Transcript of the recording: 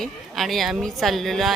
आणि आम्ही चाललेलो.